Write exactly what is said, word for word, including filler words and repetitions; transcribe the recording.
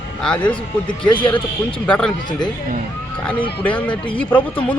నాకు తెలిసి కొద్ది కేసీఆర్ అయితే కొంచెం బెటర్ అనిపించింది. కానీ ఇప్పుడు ఏంటంటే ఈ ప్రభుత్వం ముందు.